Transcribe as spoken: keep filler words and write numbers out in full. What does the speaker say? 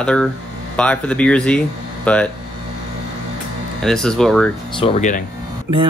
Rather buy for the B R Z, but and this is what we're this is what we're getting. Man,